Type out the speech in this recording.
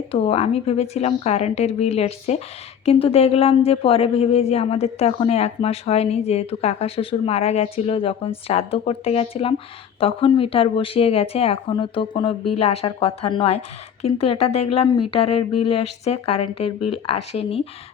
তো আমি ভেবেছিলাম কারেন্টের বিল এসছে, কিন্তু দেখলাম যে পরে ভেবে যে আমাদের তো এখনও এক মাস হয়নি, যেহেতু কাকা শ্বশুর মারা গেছিলো যখন শ্রাদ্ধ করতে গেছিলাম তখন মিটার বসিয়ে গেছে, এখনও তো কোনো বিল আসার কথা নয়। কিন্তু এটা দেখলাম মিটারের বিল এসছে, কারেন্টের বিল আসেনি।